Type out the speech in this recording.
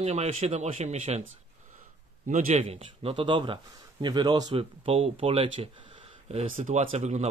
Mają 7-8 miesięcy. No 9. No to dobra. Nie wyrosły po lecie. Sytuacja wyglądała.